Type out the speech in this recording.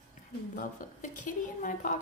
I love the kitty in my pocket.